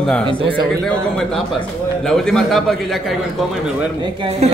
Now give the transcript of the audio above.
Entonces, es que tengo como etapas. La última etapa es que ya caigo en coma y me duermo.